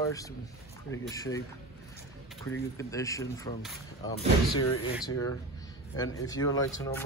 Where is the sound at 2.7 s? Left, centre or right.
Centre.